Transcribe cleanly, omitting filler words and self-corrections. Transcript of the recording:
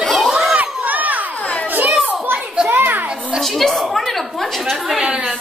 Oh my God! She just spun it fast. She just spun it a bunch of times.